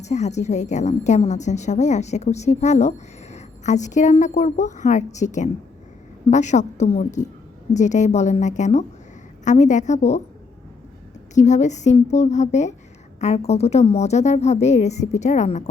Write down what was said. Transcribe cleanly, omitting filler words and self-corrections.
হাজির হয়ে গেলাম। কেমন আছেন সবাই? আশা করছি ভালো। আজকে রান্না করব হার্ড চিকেন বা শক্ত মুরগি, যেটাই বলেন না কেন। আমি দেখাবো কিভাবে সিম্পলভাবে আর কতটা মজাদারভাবে এই রেসিপিটা রান্না।